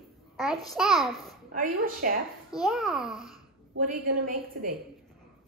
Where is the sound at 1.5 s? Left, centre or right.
Right.